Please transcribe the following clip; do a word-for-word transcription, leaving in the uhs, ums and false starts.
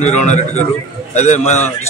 రమణారెడ్డి గారు, అదే మా.